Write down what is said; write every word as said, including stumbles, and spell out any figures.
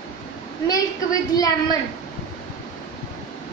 Milk with lemon.